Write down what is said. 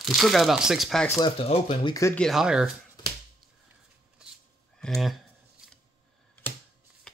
We still got about 6 packs left to open. We could get higher.